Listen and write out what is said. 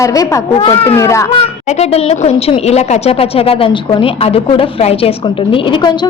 కరివేపాకు, కొత్తిమీర, ఎర్రగడ్డలను కొంచెం ఇలా కచ్చాపచ్చాగా దంచుకొని అది కూడా ఫ్రై చేసుకుంటుంది. ఇది కొంచెం.